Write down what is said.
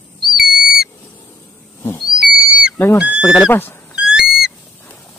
Nih. Lagi, Mar, supaya kita lepas.